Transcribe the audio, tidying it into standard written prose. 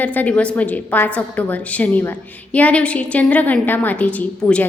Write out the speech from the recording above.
दिवस म्हणजे 5 ऑक्टोबर शनिवार. या दिवशी चंद्रघंटा मातेची पूजा.